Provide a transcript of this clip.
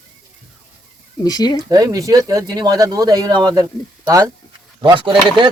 মিশিয়ে এই মিশিয়ে তেল, চিনি, ময়দা, দুধ, এই হলো আমাদের কাজ। রস করে রেখে।